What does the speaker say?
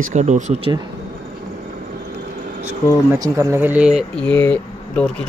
इसका door switch है, इसको मैचिंग करने के लिए ये डोर की।